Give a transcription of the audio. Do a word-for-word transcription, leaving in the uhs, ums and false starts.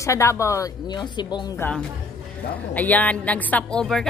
Sa Davao nyo si Bongga. Ayan, nag-stop over.